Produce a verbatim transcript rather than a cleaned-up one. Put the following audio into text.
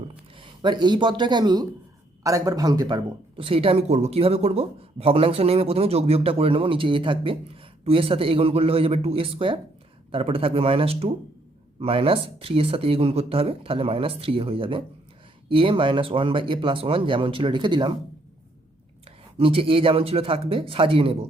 এবার এই পদটাকে আমি আর একবার ভাঙতে পারবো। তো সেইটা আমি করব। কিভাবে করব? ভগ্নাংশ নেমে প্রথমে যোগ বিয়োগটা করে নেবো। নিচে এ থাকবে, টু এর সাথে এ গুণ করলে হয়ে যাবে টু এ স্কোয়ার। তারপরে থাকবে minus two, minus three এর সাথে এ গুণ করতে হবে, তাহলে মাইনাস থ্রি এ হয়ে যাবে। A minus one by A plus one যেমন ছিল রেখে দিলাম। নিচে এ যেমন ছিল থাকবে, সাজিয়ে নেব।